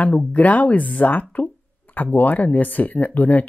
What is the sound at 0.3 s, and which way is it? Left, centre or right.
Speech, left.